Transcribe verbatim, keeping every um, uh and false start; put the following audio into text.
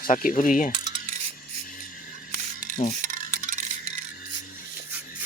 Sakit free eh. Hmm.